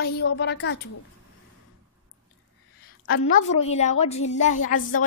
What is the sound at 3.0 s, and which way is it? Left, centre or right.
Speech, left.